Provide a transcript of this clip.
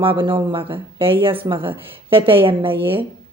Abunə olmağı, rəy yazmağı və bəyənməyi.